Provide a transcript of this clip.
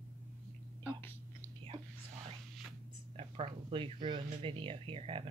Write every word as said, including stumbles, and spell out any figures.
Yeah, Okay. yeah, sorry. I probably ruined the video here, haven't